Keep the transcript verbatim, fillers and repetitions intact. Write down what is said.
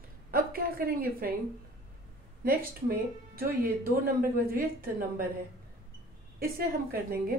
अब क्या करेंगे फ्रेंड, नेक्स्ट में जो ये दो नंबर के बाद ये नंबर है इसे हम कर देंगे।